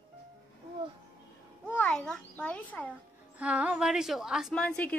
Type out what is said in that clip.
वो आएगा, बारिश आएगा। हाँ, बारिश आसमान से।